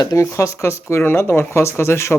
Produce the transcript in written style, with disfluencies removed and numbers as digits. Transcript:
তুমি খসখস করো না, তোমার খসখসের সব।